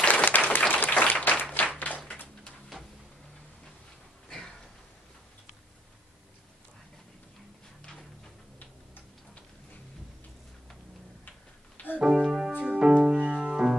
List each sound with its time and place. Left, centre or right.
0.1 s applause: left
1.4 s clapping: left
11.2 s a sound: left
12.0 s keyboard: centre
12.5 s music: centre